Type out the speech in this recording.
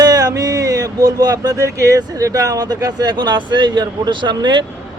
আমি বলবো আপনাদেরকে, ছেলেটা আমাদের কাছে এখন আছে এয়ারপোর্টের সামনে।